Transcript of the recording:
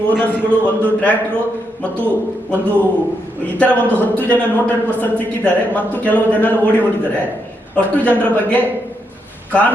ಓನರ್ಸ್ಗಳು, ಒಂದು ಟ್ರ್ಯಾಕ್ಟ್ರು ಮತ್ತು ಒಂದು ಇತರ ಒಂದು 10 ಜನ ನೋಟೆಡ್ ಪರ್ಸನ್ ಸಿಕ್ಕಿದ್ದಾರೆ ಮತ್ತು ಕೆಲವು ಜನ ಓಡಿ ಹೋಗಿದ್ದಾರೆ. ಅಷ್ಟು ಜನರ ಬಗ್ಗೆ ಕಾನೂನು.